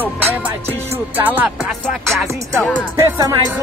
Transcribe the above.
Pé vai te chutar lá pra sua casa. Então, pensa mais.